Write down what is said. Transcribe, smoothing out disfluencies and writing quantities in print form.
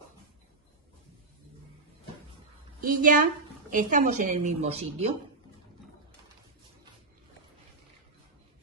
Y ya estamos en el mismo sitio.